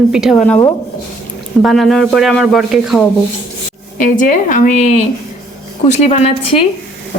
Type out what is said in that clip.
পিঠা বানাবো, বানানোর পরে আমার বরকে খাওয়াবো। এই যে আমি কুশলি বানাচ্ছি।